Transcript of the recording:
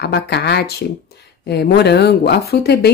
Abacate, morango. A fruta é bem